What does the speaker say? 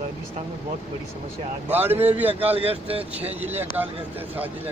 राजस्थान में बहुत बड़ी समस्या आज बाड़मेर भी अकालग्रस्त है, 6 जिले अकालग्रस्त है, 7 जिले।